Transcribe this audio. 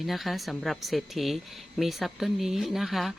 นะคะสำหรับเศรษฐีมีทรัพย์ต้นนี้นะคะ